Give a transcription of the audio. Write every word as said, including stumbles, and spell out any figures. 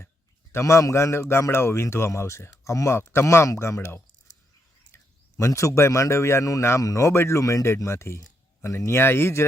તમામ ગામડાઓ વીંધવામાં આવશે. અમુક તમામ ગામડાઓ. મનસુખભાઈ માંડવિયાનું નામ ન બદલું મેન્ડેટમાંથી અને ન્યાય એ જ.